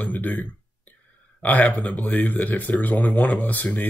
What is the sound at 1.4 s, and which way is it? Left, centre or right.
Speech, left.